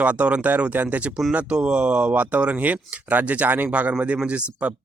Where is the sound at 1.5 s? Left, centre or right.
Right.